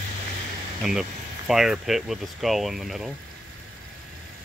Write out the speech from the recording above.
And the fire pit with the skull in the middle.